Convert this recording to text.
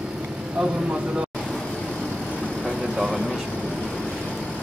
Al bunu masada. Önce dağılmış.